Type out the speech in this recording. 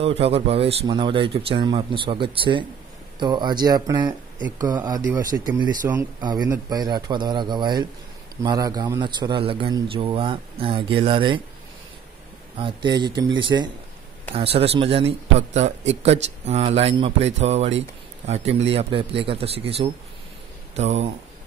Thakor Bhavesh મનાવડા YouTube ચેનલમાં આપનું સ્વાગત છે. તો આજે આપણે એક આદિવાસી ટીમલી સોંગ વિનોદભાઈ રાઠવા દ્વારા ગવાયેલ મારા ગામના છોરા લગન જોવા ગેલા રે, તે જ ટીમલી છે. સરસ મજાની ફક્ત એક જ લાઇનમાં પ્લે થવાવાળી ટીમલી આપણે પ્લે કરતા શીખીશું. તો.